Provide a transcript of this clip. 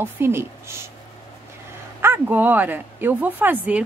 Alfinete. Agora, eu vou fazer